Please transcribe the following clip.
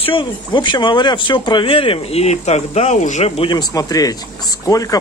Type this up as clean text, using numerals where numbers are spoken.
Все, в общем говоря, все проверим, и тогда уже будем смотреть, сколько